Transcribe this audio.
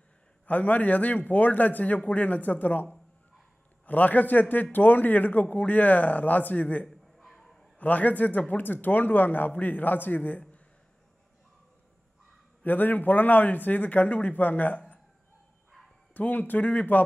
அது மாதிரி எதையும் போல்டாக செய்யக்கூடிய நட்சத்திரம். ரகசியத்தை தோண்டி எடுக்கக்கூடிய ராசி இது. ரகசியத்தை பிடிச்சி தோண்டுவாங்க, அப்படி ராசி இது. எதையும் புலனாய்வு செய்து கண்டுபிடிப்பாங்க, தூண் துருவி.